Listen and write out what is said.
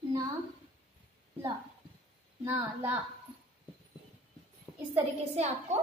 ना ला, नाला। इस तरीके से आपको।